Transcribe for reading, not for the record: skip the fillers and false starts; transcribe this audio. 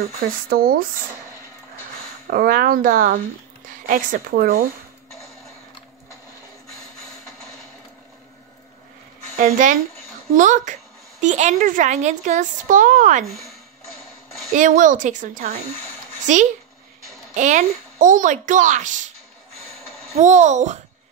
Crystals around the exit portal. And then, look! The Ender Dragon's gonna spawn! It will take some time. See? And, oh my gosh! Whoa!